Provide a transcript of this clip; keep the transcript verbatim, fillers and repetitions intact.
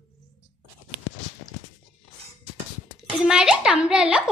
இது மாதிரி டம்ளரில்.